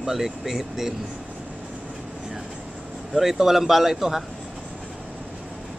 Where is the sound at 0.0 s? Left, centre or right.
Centre.